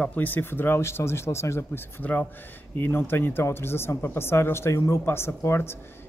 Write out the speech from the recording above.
À Polícia Federal, isto são as instalações da Polícia Federal e não tenho então autorização para passar. Eles têm o meu passaporte.